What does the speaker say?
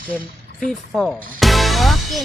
เกม Free Fire. อ๋อเก